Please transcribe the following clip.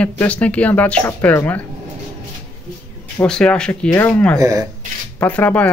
Desse tem que andar de chapéu, não é? Você acha que é ou não é? É. Para trabalhar.